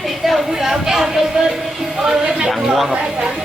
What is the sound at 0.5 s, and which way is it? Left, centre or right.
Speech, centre.